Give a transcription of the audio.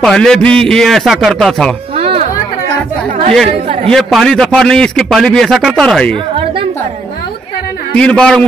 पहले भी ये ऐसा करता था। ये पहली दफा नहीं, इसके पहले भी ऐसा करता रहा। ये 3 बार।